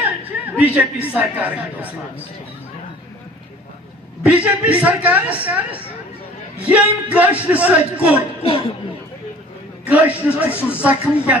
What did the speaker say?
BJP سرکار ہندوستانس۔ BJP سرکارس ییٚمۍ کٲشرِس سۭتۍ کوٚر، کٲشرِس چھُ سُہ زخم یتھ۔